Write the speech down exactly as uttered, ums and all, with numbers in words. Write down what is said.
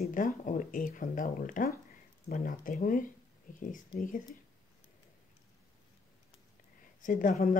सीधा और एक फंदा उल्टा बनाते हुए देखिए इस तरीके से सीधा फंदा।